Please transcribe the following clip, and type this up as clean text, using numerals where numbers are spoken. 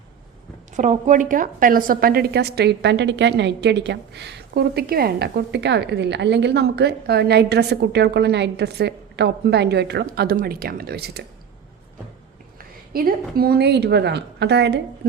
ഫ്രോക്കും അടിക്കാം, പെലസോ പാന്റ് അടിക്കാം, straight pant അടിക്കാം, നൈറ്റി അടിക്കാം. കുർത്തിക്ക് വേണ്ട, കുർത്തിക്ക് ഇതില്ല. അല്ലെങ്കിൽ നമുക്ക് നൈറ്റ് ഡ്രസ്സ്, കുട്ടികൾക്കുള്ള നൈറ്റ് ഡ്രസ്സ് ടോപ്പും പാൻറ്റുമായിട്ടുള്ള അതും അടിക്കാം ഇത് വെച്ചിട്ട്. ഇത് 3.20 ആണ്. അതായത്